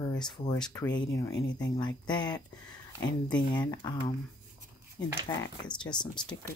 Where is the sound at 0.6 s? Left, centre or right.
Centre.